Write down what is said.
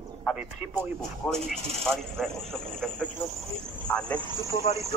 Aby při pohybu v kolejišti dbali své osobní bezpečnosti a nevstupovali do